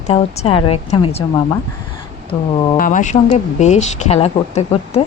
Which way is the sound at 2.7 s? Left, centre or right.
Left.